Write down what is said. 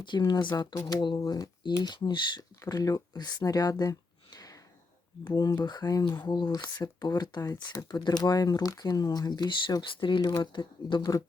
Їм назад у голови, їхні ж снаряди, бомби, хай їм в голови все повертається. Подриваємо руки і ноги, більше обстрілювати.